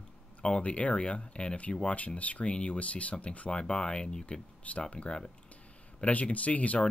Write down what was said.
all of the area, and if you're watching the screen, you would see something fly by and you could stop and grab it. But as you can see, he's already